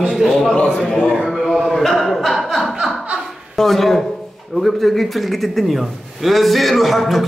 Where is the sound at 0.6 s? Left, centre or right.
Left.